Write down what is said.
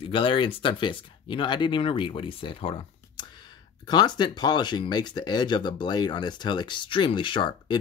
Galarian Stunfisk. You know, I didn't even read what he said. Hold on. Constant polishing makes the edge of the blade on his tail extremely sharp. It